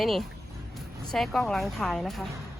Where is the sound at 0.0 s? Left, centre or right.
Centre.